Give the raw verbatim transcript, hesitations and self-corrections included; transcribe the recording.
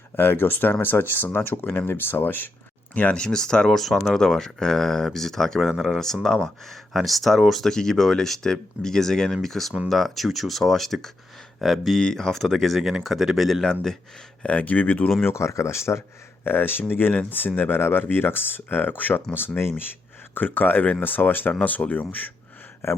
e, göstermesi açısından çok önemli bir savaş. Yani şimdi Star Wars fanları da var e, bizi takip edenler arasında ama hani Star Wars'taki gibi öyle işte bir gezegenin bir kısmında çiv çiv savaştık, e, bir haftada gezegenin kaderi belirlendi e, gibi bir durum yok arkadaşlar. E, şimdi gelin sizinle beraber Vraks e, kuşatması neymiş? kırk K evreninde savaşlar nasıl oluyormuş? E,